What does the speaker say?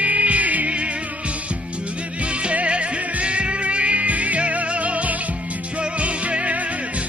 Well, it possessed radio. He programmed.